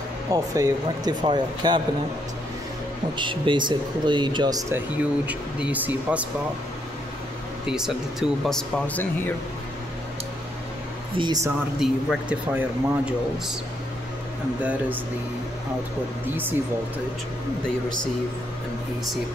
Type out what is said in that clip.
Of a rectifier cabinet, which basically just a huge DC busbar. These are the two busbars in here. These are the rectifier modules, and that is the output DC voltage. They receive an AC.